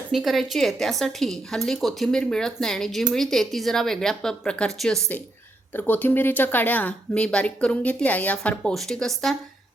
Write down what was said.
चटणी करायची आहे, त्यासाठी हल्ली कोथिंबीर मिळत नाही आणि जी मिळते ती जरा वेगळ्या प्रकारची असते. तर कोथिंबीरीच्या काड्या मी बारीक करून घेतल्या, या फार पौष्टिक असतात.